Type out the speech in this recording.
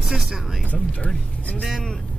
Consistently. So dirty. And then